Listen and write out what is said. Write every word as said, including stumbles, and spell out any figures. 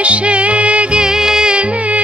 এসে গেলে।